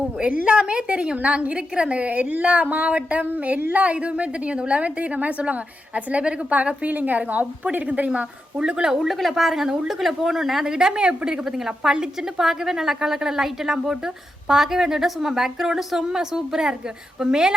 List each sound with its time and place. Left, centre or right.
0.2 s a woman's voice: right
2.0 s a woman's voice: right
6.8 s a woman's voice: right; by 10.8 s centre
10.8 s a woman's voice: right